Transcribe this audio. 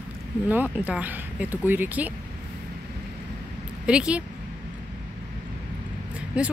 Но да, ето го и Рики. Рики! Не.